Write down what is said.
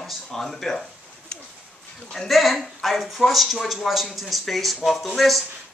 On the bill. And then I have crossed George Washington's face off the list.